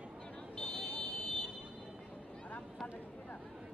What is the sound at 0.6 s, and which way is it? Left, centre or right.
Vehicle, centre.